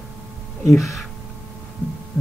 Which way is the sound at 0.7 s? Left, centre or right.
Centre.